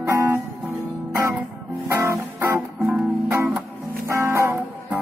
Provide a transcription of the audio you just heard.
(no speech)